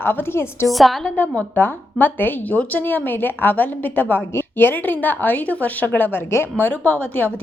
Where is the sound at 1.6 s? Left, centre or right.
Left.